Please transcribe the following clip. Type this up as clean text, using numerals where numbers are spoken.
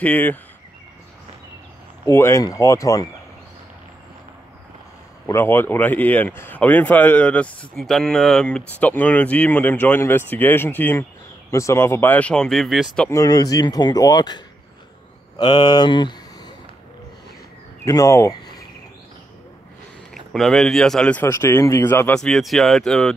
Horton. Oder EN. Auf jeden Fall, das dann mit Stop 007 und dem Joint Investigation Team. Müsst ihr mal vorbeischauen, www.stop007.org. Genau. Und dann werdet ihr das alles verstehen. Wie gesagt, was wir jetzt hier halt,